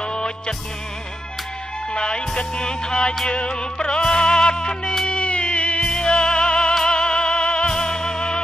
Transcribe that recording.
ចិត្តខ្នាយគិតថាយើងប្រត់គ្នា។